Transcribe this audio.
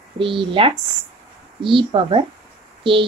3 lakhs e power K.